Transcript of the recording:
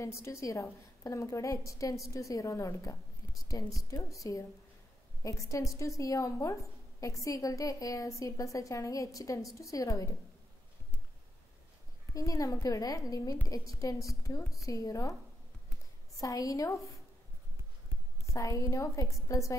Tends to zero ആവും. അപ്പോൾ നമുക്കിവിടെ H tends to zero എന്ന് കൊടുക്കാം. H tends to zero. X tends to c ആകുമ്പോൾ x equal to c plus h ആണെങ്കിൽ H tends to zero വരും. ഇനി നമുക്കിവിടെ limit h tends to zero sine of x plus y.